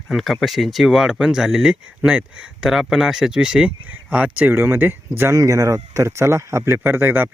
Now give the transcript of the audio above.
आणि कपाशींची वाढ पण झालेली नाहीत. तर आपण अशाच विषयी आजच्या व्हिडिओमध्ये जाणून घेणार आहोत. तर चला, आपले परत एकदा.